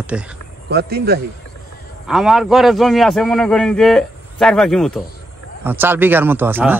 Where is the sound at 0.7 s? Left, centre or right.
Right.